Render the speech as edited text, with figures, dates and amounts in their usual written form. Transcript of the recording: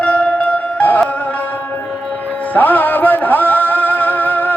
सावधान.